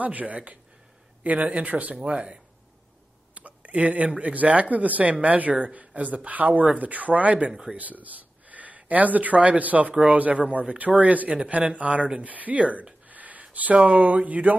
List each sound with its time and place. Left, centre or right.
0.0 s speech: right
2.1 s speech: right
3.3 s speech: right
13.1 s a sound: right
13.7 s speech: right